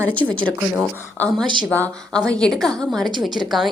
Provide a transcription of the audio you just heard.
மறைச்சு வச்சிருக்கணும். ஆமா சிவா, அவன் எதுக்காக மறைச்சு வச்சிருக்கான்?